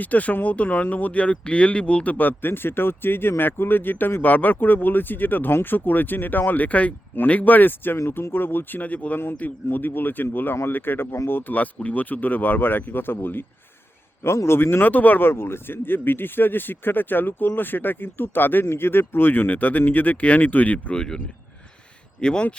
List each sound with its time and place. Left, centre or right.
0.0 s speech: left
8.8 s speech: left
9.1 s speech: left
11.5 s speech: left
14.3 s speech: left
15.2 s speech: left
22.2 s speech: centre